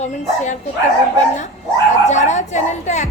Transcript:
Comment, share করতে ভুলবেন না। আর যারা চ্যানেলটা